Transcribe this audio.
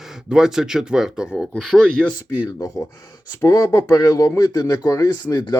24 року. Що є спільного? Спроба переломити некорисний для